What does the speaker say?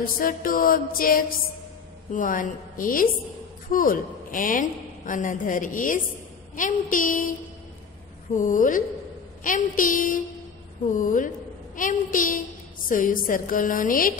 Also two objects. One is full and another is empty. Full, empty, full, empty. So you circle on it.